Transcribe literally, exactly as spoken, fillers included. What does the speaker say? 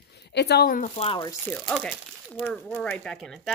It's all in the flowers too. Okay, we're, we're right back in it. That